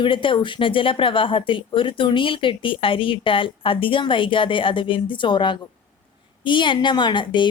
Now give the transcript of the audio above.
ഇവിടുത്തെ ഉഷ്ണജല പ്രവാഹത്തിൽ ഒരു തുണിയിൽ കെട്ടി അരിയിട്ടാൽ അധികം വൈകാതെ അത് വെന്ത് ചോറാകും. ഈ അന്നമാണ്.